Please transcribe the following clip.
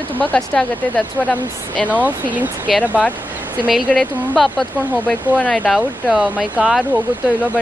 ತುಂಬ ಕಷ್ಟ ಆಗುತ್ತೆ. That's what I'm ಏನೋ feeling scare about. So ಮೇಲ್ಗಡೆ ತುಂಬ ಹತ್ಕೊಂಡು ಹೋಗಬೇಕು and I doubt my car ಹೋಗುತ್ತೋ ಇಲ್ಲೋ.